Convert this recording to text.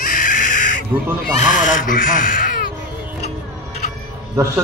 दूतों ने कहा, महाराज देखा है। दशरथ।